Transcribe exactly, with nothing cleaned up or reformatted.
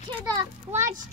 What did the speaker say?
To the watch.